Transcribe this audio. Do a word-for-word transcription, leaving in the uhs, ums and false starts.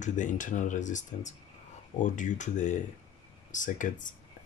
To the internal resistance or due to the circuit's.